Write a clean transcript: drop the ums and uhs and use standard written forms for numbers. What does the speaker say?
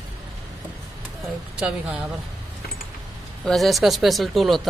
चाबी कहाँ यहाँ पर? वैसे इसका स्पेशल टूल होता।